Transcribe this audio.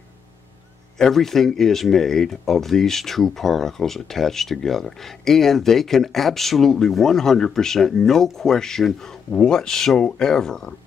Everything is made of these two particles attached together. And they can absolutely 100%, no question whatsoever,